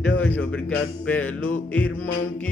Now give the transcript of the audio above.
Deus, obrigado pelo irmão que.